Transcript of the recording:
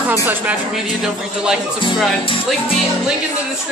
Com/MagicMedia. Don't forget to like and subscribe. Link in the description.